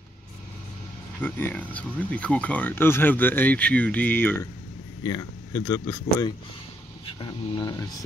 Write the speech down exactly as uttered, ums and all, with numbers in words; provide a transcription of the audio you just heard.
But yeah, it's a really cool car. It does have the H U D, or yeah, heads-up display. Which I'm not, it's